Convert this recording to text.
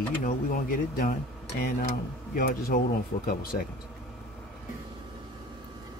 You know, we're gonna get it done, and y'all just hold on for a couple seconds.